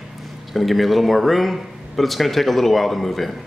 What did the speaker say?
It's going to give me a little more room, but it's going to take a little while to move in.